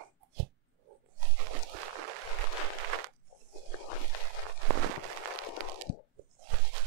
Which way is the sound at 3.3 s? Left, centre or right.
Left.